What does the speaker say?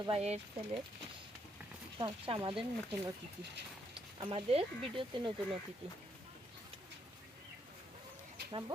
ভাইয়ের ছেলে হচ্ছে আমাদের নতুন অতিথি, আমাদের ভিডিওতে নতুন অতিথি।